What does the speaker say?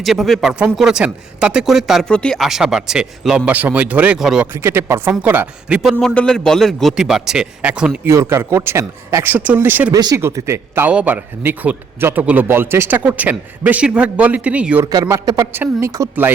যেভাবে পারফর্ম করেছেন তাতে করে তার প্রতি আশা বাড়ছে। লম্বা সময় ধরে ঘরোয়া ক্রিকেটে পারফর্ম করা রিপন মণ্ডলের বলের গতি বাড়ছে। এখন ইয়র্কার করছেন 140-এর বেশি গতিতে, তাও আবার নিখুঁত। যতগুলো বল চেষ্টা করছেন বেশিরভাগ বলই তিনি ইয়র্কার মারতে পারছেন নিখুঁত লাইন।